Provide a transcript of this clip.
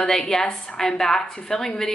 That yes, I'm back to filming videos.